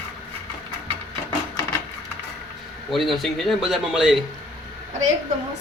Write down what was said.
Original સિંગ થઈ જાય ને બજારમાં મળે એવી. અરે, એકદમ.